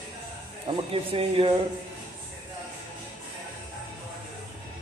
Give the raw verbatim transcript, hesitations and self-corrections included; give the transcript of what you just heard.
I'ma keep seeing you.